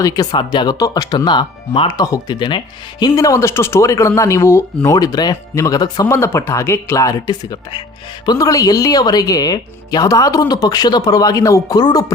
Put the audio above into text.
ಮಾಡೋದಕ್ಕೆ ಸಾಧ್ಯ ಆಗುತ್ತೋ ಅಷ್ಟನ್ನ ಮಾಡ್ತಾ ಹೋಗ್ತಿದ್ದೇನೆ. ಹಿಂದಿನ ಒಂದಷ್ಟು ಸ್ಟೋರಿಗಳನ್ನು ನೀವು ನೋಡಿದ್ರೆ ನಿಮಗೆ ಅದಕ್ಕೆ ಸಂಬಂಧಪಟ್ಟ ಹಾಗೆ ಕ್ಲಾರಿಟಿ ಸಿಗುತ್ತೆ. ಬಂಧುಗಳೇ, ಎಲ್ಲಿಯವರೆಗೆ ಯಾವುದಾದ್ರೂ ಒಂದು ಪಕ್ಷದ ಪರವಾಗಿ ನಾವು ಕುರುಡು